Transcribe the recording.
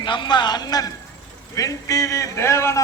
நம்ம அண்ணன் win TV தேவன்.